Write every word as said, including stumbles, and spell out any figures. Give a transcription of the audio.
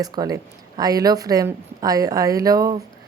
చేసుకోవాలి. హైలో ఫ్లేమ్ హైలో.